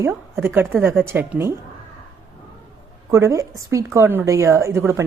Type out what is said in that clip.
அதுக்கு அடுத்ததாக சட்னி, கூடவே ஸ்வீட் கார்னுடைய இது கூட பண்ணி.